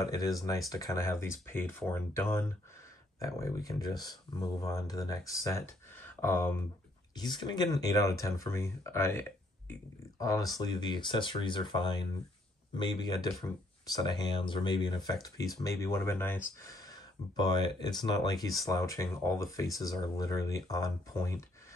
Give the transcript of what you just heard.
It is nice to kind of have these paid for and done. That way we can just move on to the next set. He's going to get an 8 out of 10 for me. I honestly, the accessories are fine. Maybe a different set of hands or maybe an effect piece maybe would have been nice. But it's not like he's slouching. All the faces are literally on point.